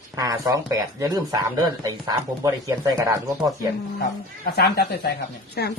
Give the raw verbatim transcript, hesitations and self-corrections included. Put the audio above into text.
ห้าสองแปดอย่าลืมสามเด้อไอ้สามผมบ่ได้เขียนใส่กระดาษหรือว่าพ่อเขียน ครับอ่ะสามจับใส่ใส่ครับเนี่ย สาม